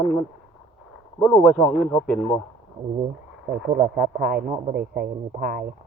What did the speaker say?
มันบ่รู้ว่าช่องอื่นเขาเป็นบ่ อุ้ย ใส่โทรศัพท์ถ่ายเนาะ บ่ได้ใส่อันนี้ถ่าย